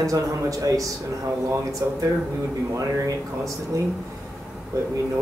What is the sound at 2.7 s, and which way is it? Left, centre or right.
Speech, right.